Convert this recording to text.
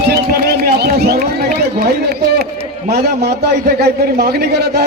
निश्चितपणे मी आपल्या सर्वांना इथे ग्वाही देतो. माझ्या माता इथे काहीतरी मागणी करत आहे.